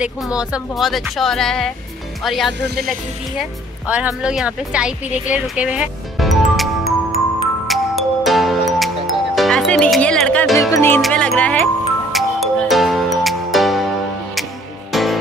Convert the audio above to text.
देखो मौसम बहुत अच्छा हो रहा है और यहाँ धुंध लगी हुई है और हम लोग यहाँ पे चाय पीने के लिए रुके हुए हैं। ऐसे नहीं, ये लड़का बिल्कुल नींद में लग रहा है।